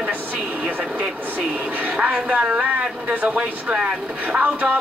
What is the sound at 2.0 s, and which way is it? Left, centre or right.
A woman's voice, right.